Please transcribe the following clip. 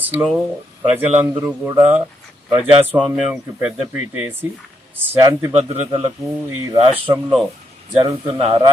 లో ప్రజలందరూ కూడా ప్రజాస్వామ్యంకి పెద్దపీట వేసి శాంతి భద్రతలకు ఈ రాష్ట్రంలో జరుగుతున్న.